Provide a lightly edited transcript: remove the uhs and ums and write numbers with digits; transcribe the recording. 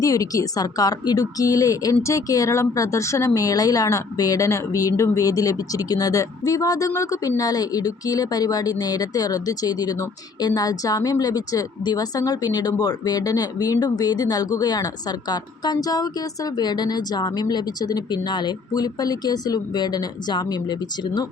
വേദിയൊരുക്കി സർക്കാർ. ഇടുക്കിയിലെ എന്റെ കേരളം പ്രദർശന മേളയിലാണ് വേടന് വീണ്ടും വേദി ലഭിച്ചിരിക്കുന്നത്. വിവാദങ്ങൾക്കു പിന്നാലെ ഇടുക്കിയിലെ പരിപാടി നേരത്തെ റദ്ദു ചെയ്തിരുന്നു. എന്നാൽ ജാമ്യം ലഭിച്ച് ദിവസങ്ങൾ പിന്നിടുമ്പോൾ വേടന് വീണ്ടും വേദി നൽകുകയാണ് സർക്കാർ. കഞ്ചാവ് കേസിൽ വേടന് ജാമ്യം ലഭിച്ചതിന് പിന്നാലെ പുലിപ്പല്ല് കേസിലും വേടന് ജാമ്യം ലഭിച്ചിരുന്നു.